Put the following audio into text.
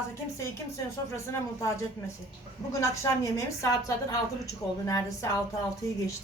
Kimseyi kimsenin sofrasına muhtaç etmesin. Bugün akşam yemeğimiz saat zaten 6.30 oldu. Neredeyse 6-6'yı geçti.